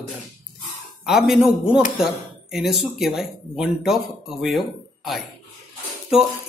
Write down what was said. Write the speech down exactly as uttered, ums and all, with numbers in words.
આ બેનો ગુણોત્તર એને શું કહેવાય? વન ટોફ અવયવ આઈ. તો.